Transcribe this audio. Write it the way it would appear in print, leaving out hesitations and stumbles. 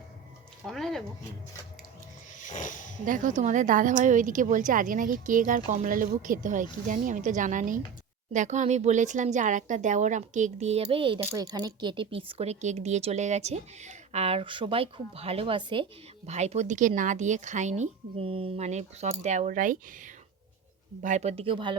কমলা লেবু। দেখো তোমাদের দাদাভাই ওইদিকে বলছে আজকে নাকি কেক আর কমলা লেবু খেতে হয়, কি জানি আমি তো জানা নেই। দেখো আমি বলেছিলাম যে আর একটা দেওর কেক দিয়ে যাবে, এই দেখো এখানে কেটে পিস করে কেক দিয়ে চলে গেছে। আর সবাই খুব ভালোবাসে, ভাইপোর দিকে না দিয়ে খায়নি, মানে সব দেওররাই ভাইপোর দিকেও ভালো।